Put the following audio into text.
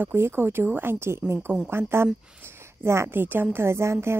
Quý cô chú anh chị mình cùng quan tâm. Dạ thì trong thời gian theo.